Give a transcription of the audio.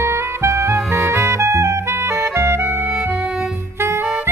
(no speech)